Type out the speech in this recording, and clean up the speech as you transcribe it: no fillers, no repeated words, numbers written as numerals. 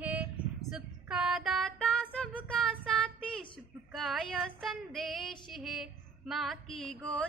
है। सुख का दाता सबका साथी, शुभ का यह संदेश है। माँ की गोद।